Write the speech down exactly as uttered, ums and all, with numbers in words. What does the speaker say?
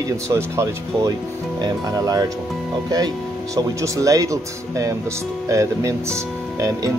Medium-sized cottage pie um, and a large one. Okay, so we just ladled um, the, uh, the mince um, in.